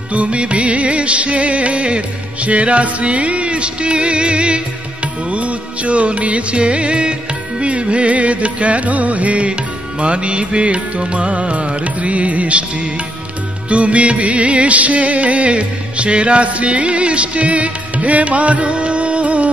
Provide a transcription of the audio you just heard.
তুমি বিশ্বের সেরা সৃষ্টি, উচ্চ নিচে বিভেদ কেন হে মানিবে তোমার দৃষ্টি? তুমি বিশ্বের সেরা সৃষ্টি হে মানুষ।